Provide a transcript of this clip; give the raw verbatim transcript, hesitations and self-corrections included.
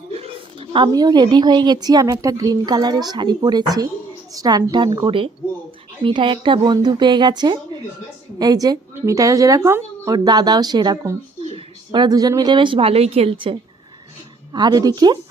আমিও রেডি হয়ে গেছি। আমি একটা গ্রিন কালারের শাড়ি পরেছি স্নান টান করে। মিঠাই একটা বন্ধু পেয়ে গেছে। এই যে মিঠাইও যেরকম, ওর দাদাও সেরকম। ওরা দুজন মিলে বেশ ভালোই খেলছে। আর এদিকে।